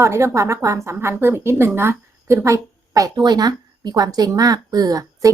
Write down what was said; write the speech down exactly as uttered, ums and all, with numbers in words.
ในเรื่องความรักความสัมพันธ์เพิ่มอีกนิดหนึ่งนะ ขึ้นไพ่แปดถ้วยนะ มีความเซ็งมากเบื่อเซ็ง